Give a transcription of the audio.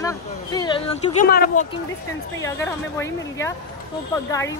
ना, फिर क्योंकि हमारा वॉकिंग डिस्टेंस पे ही, अगर हमें वही मिल गया तो गाड़ी।